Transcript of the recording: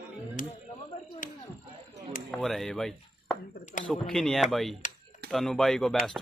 और है ये भाई, सुखी नहीं है भाई। तनु भाई को बेस्ट।